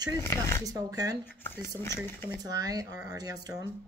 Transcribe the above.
Truth's about to be spoken. There's some truth coming to light, or it already has done.